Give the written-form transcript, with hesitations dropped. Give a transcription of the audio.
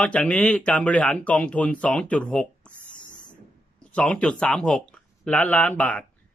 นอกจากนี้การบริหารกองทุน 2.6 2.36 ล้านล้านบาท